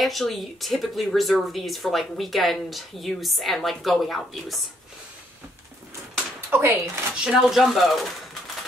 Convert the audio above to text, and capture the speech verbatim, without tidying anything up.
Actually typically reserve these for like weekend use and like going out use. Okay, Chanel Jumbo.